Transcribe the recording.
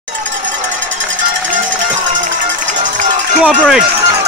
Come on, Briggs!